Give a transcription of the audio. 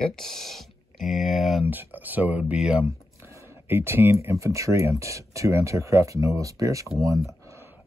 And so it would be 18 infantry and 2 anti-aircraft in Novosibirsk, 1